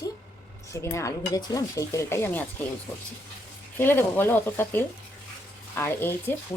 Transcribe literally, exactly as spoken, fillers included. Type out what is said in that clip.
সেদিনে আলু ভেজেছিলাম, সেই তেলটাই আমি আজকে ইউজ করছি। ফেলে দেবো বলো অতটা তেল। আর এই যে ফুল।